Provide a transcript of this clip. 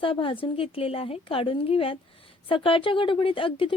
भाजून घेतलेला आहे, काढून घेऊयात. सकाळच्या गडबडीत अगदी.